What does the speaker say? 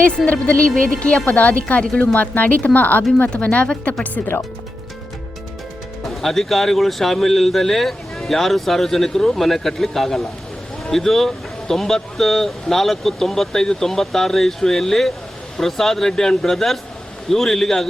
ಈ ಸಂದರ್ಭದಲ್ಲಿ ವೇದಿಕೆಯ ಪದಾಧಿಕಾರಿಗಳು ಮಾತನಾಡಿ ತಮ್ಮ ಅಭಿಮತವನ್ನು ವ್ಯಕ್ತಪಡಿಸಿದರು. ಅಧಿಕಾರಿಗಳು ಶಾಮೀಲಿಲ್ಲದಲೇ ಯಾರು ಸಾರ್ವಜನಿಕರು ಮನೆ ಕಟ್ಟಲಿಕ್ಕೆ ಆಗಲ್ಲ. ಇದು 94, 95, 96ನೇ ಇಸ್ವಿಯಲ್ಲಿ ಪ್ರಸಾದ್ ರೆಡ್ಡಿ ಆ್ಯಂಡ್ ಬ್ರದರ್ಸ್ ಇವರು ಇಲ್ಲಿಗೆ.